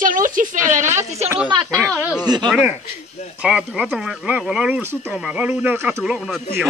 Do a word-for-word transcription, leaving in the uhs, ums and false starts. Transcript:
小路去飞了，那是小路嘛到了。好，那东那我那路是到嘛，那路那嘎走了，那地。